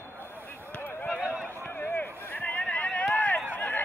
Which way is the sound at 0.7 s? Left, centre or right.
Left.